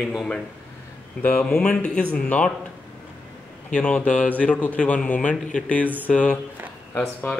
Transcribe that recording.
Movement. The movement is not, the 0231 movement. It is as far